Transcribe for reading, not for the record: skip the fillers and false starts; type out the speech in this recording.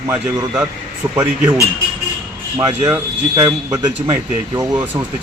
माझ्या विरोधात सुपारी घेऊन माझ्या जी काय बद्दलची माहिती आहे किंवा संस्थेची.